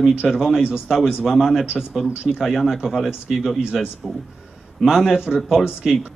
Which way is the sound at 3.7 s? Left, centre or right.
Centre.